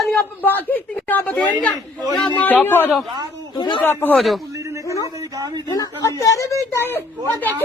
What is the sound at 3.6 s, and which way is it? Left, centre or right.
Speech, left.